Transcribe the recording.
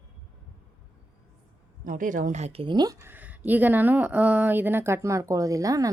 ನೋಡಿ, ರೌಂಡ್ ಹಾಕಿದ್ದೀನಿ. ಈಗ ನಾನು ಇದನ್ನು ಕಟ್ ಮಾಡ್ಕೊಳ್ಳೋದಿಲ್ಲ. ನಾನು.